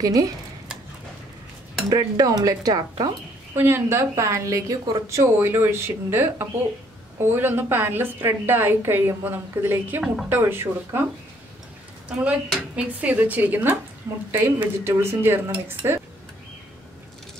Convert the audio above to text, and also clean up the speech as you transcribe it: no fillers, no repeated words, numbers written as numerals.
ഇനി bread omelette ആക്കാം. അപ്പോൾ ഞാൻ എന്താ പാനിലേക്ക് കുറച്ച് ഓയിൽ ഒഴിച്ചിട്ടുണ്ട്. അപ്പോൾ ഓയിലൊന്ന് പാനിൽ സ്പ്രെഡായി കഴിയുമ്പോൾ നമുക്കിതിലേക്ക് മുട്ട ഒഴിച്ചു കൊടുക്കാം. നമ്മൾ മിക്സ് ചെയ്ത് വെച്ചിരിക്കുന്ന മുട്ടയും വെജിറ്റബിൾസും ചേർന്ന മിക്സ്.